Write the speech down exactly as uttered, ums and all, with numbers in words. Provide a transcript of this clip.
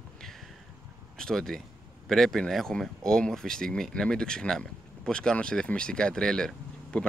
Στο ότι πρέπει να έχουμε όμορφη στιγμή, να μην το ξεχνάμε. Πώς κάνουν σε διαφημιστικά τρέιλερ που.